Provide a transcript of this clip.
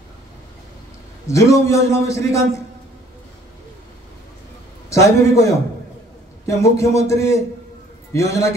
जुलूम योजना में श्रीकांत साहेब भी कहो कि मुख्यमंत्री योजना।